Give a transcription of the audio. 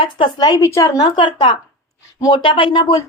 कसलाही विचार न करता मोठ्या बाईंना बोल.